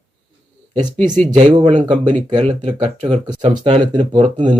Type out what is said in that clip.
SPC ജൈവവളം company കേരളത്തിലെ കർഷകർക്ക് സംസ്ഥാനത്തിന് പുറത്തുനിന്ന്.